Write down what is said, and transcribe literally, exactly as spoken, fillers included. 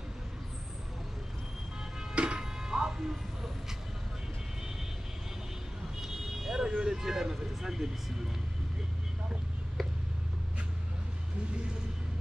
Eray öyle bir şey demez. Sen demişsindir onu.